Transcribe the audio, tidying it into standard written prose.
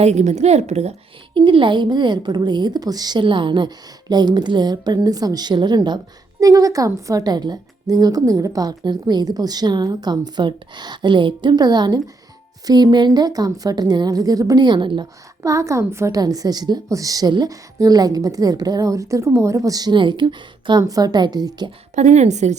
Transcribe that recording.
ലൈംഗികബന്ധത്തിൽ ഏർപ്പെടുക. ഇനി ലൈംഗികബന്ധത്തിൽ ഏർപ്പെടുമ്പോൾ ഏത് പൊസിഷനിലാണ് ലൈംഗികബന്ധത്തിൽ ഏർപ്പെടുന്നത് സംശയമുള്ളവരുണ്ടാവും. നിങ്ങൾക്ക് കംഫർട്ടായിട്ടുള്ള, നിങ്ങൾക്കും നിങ്ങളുടെ പാർട്ട്ണർക്കും ഏത് പൊസിഷനാണോ കംഫർട്ട്, അതിലേറ്റവും പ്രധാനം ഫീമെയിലിൻ്റെ കംഫർട്ട് തന്നെയാണ്. അവർ ഗർഭിണിയാണല്ലോ. അപ്പോൾ ആ കംഫർട്ട് അനുസരിച്ചുള്ള പൊസിഷനിൽ നിങ്ങൾ ലൈംഗികബന്ധത്തിൽ ഏർപ്പെടുക. കാരണം ഓരോരുത്തർക്കും ഓരോ പൊസിഷനായിരിക്കും കംഫർട്ടായിട്ടിരിക്കുക. അപ്പം അതിനനുസരിച്ച്.